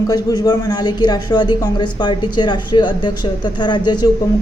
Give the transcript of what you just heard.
पंकज भुजबळ म्हणाले की, राष्ट्रवादी काँग्रेस पार्टीचे राष्ट्रीय अध्यक्ष तथा राज्याचे.